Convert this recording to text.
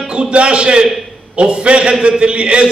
הנקודה שהופכת את אליעזר.